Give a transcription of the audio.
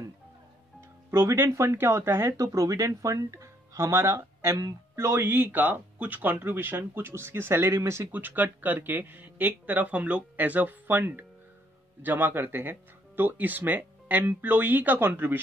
Provident fund क्या होता है? तो प्रोविडेंट फंड हमारा एम्प्लॉई का कुछ कंट्रीब्यूशन, कुछ उसकी सैलरी में से कुछ कट करके एक तरफ हम लोग as a fund जमा करते हैं। तो इसमें एम्प्लॉई का कंट्रीब्यूशन।